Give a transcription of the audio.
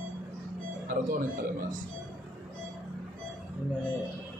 আরও তো অনেক ভালো মাছ। মানে।